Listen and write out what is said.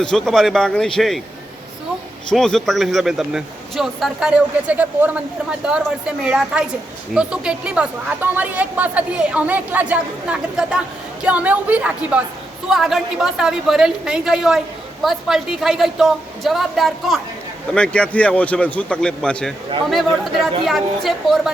શું તમારી માંગણી છે? શું? શું શું તકલીફ છે બેન તમને? જો સરકાર એવું કહે છે કે પોરબંદરમાં દર વર્ષે મેળા થાય છે, તો શું કેટલી બસો? આ તો અમારી એક બસ હતી, અમે એકલા જાગૃત નાગરિક હતા કે અમે ઊભી રાખી બસ. શું આગળની બસ આવી ભરેલી નહીં ગઈ હોય? બસ પલટી ખાઈ ગઈ તો જવાબદાર કોણ? તમે ક્યાંથી આવો છો બેન? શું તકલીફમાં છે? અમે વડોદરાથી આવી છે પોરબંદર.